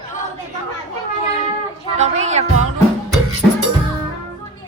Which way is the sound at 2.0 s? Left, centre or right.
Right.